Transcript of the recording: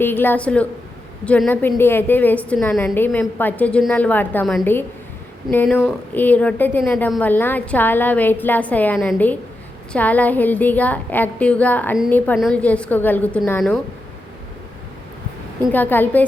Tea గ్లాసులు జొన్న పిండి అయితే వేస్తున్నానండి. మేము పచ్చ జొన్నలు వాడతామండి. నేను ఈ రొట్టె తినడం వల్ల చాలా వెయిట్ లాస్ అయ్యానండి. చాలా హెల్తీగా, యాక్టివ్గా అన్ని పనులు చేసుకోగలుగుతున్నాను. ఇంకా కలిపే.